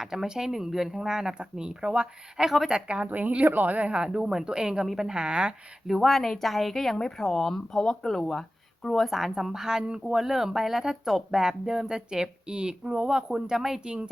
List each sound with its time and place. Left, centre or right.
0.0 s speech: centre; by 3.1 s right
3.1 s speech: right
5.9 s a woman's voice: centre
9.0 s speech: centre
13.6 s speech: centre
13.8 s speech: right